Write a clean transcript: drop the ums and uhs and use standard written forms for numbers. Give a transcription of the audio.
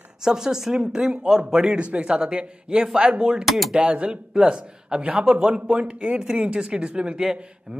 सबसे slim trim और बड़ी डिस्प्ले के साथ आती है। यह है फायरबोल्ट की डैजल प्लस। अब यहाँ पर 1.83 इंचेस की डिस्प्ले मिलती है।